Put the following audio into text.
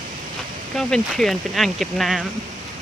ก็เป็นเขื่อนเป็นอ่างเก็บน้ำ